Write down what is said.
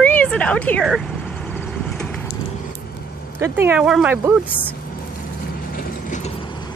Freezing out here. Good thing I wore my boots.